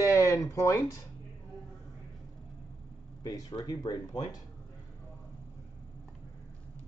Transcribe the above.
Point. Base rookie, Brayden Point.